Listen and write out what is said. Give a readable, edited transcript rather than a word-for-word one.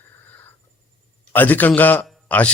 అధికంగా.